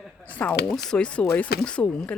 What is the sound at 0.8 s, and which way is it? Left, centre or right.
Speech, centre.